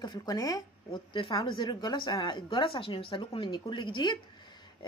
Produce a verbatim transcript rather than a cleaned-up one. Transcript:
في القناة وتفعلوا زر الجرس الجرس عشان يوصلكم مني كل جديد.